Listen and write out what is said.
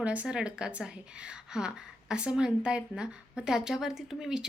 थोडासा रडकाच आहे. हां, असं म्हणतायत ना, मग त्याच्यावरती तुम्ही विचार.